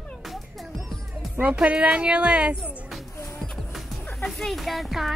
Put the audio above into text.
We'll put it on your list. I think I got.